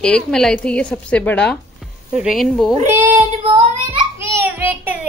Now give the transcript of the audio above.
एक मैं लाई थी ये सबसे बड़ा रेनबो। रेनबो मेरा फेवरेट।